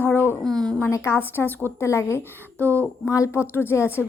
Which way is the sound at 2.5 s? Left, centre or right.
Left.